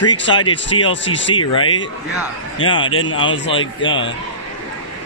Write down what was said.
Creekside, it's CLCC, right? Yeah. Yeah, I was like, yeah.